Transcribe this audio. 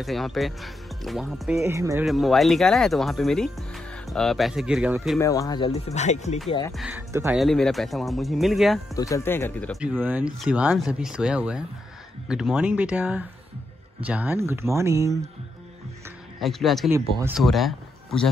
यहाँ पे वहाँ पे मैंने मोबाइल निकाला है तो वहाँ पे मेरी पैसे गिर गए। फिर मैं वहाँ जल्दी से बाइक लेके आया तो फाइनली मेरा पैसा वहाँ मुझे मिल गया। तो चलते हैं घर की तरफ। शिवान सभी सोया हुआ है। गुड मॉर्निंग बेटा जान, good morning. Actually आजकल ये बहुत सो रहा है, पूजा।